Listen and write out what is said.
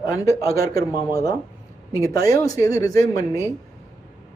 And Agarkar மாமா தான். நீங்கள் தயவு செய்து ரிசைன் பண்ணி.